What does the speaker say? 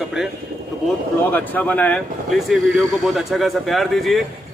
कपड़े। तो बहुत ब्लॉग अच्छा बना है, प्लीज़ ये वीडियो को बहुत अच्छा खासा प्यार दीजिए।